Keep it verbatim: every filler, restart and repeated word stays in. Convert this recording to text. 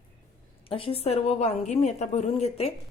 अशी सर्व वांगी मी आता भरून घेते.